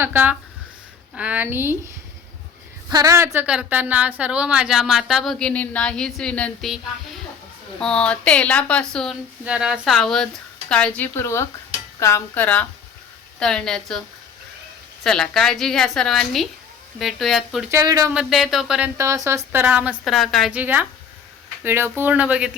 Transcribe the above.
नका. आणि फराळाचं करताना सर्व माझ्या माता भगिनींना हीच विनंती, तेलापासून जरा सावध, काळजीपूर्वक काम करा तळण्याचं. चला, काळजी घ्या सर्वांनी. भेटूयात पुढच्या व्हिडिओमध्ये. तोपर्यंत स्वस्त राहा, मस्त राहा, काळजी घ्या. व्हिडिओ पूर्ण बघितला.